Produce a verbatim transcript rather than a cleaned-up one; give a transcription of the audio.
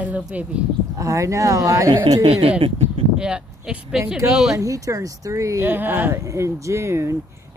I love baby. I know, I do too. Yeah, And especially Cohen, he turns three Uh-huh. uh, in June.